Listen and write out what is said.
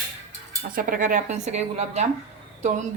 अशा प्रकारे आपण सगळे गुलाबजाम तळून.